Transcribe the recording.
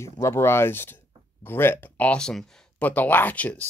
Rubberized grip. Awesome. But the latches.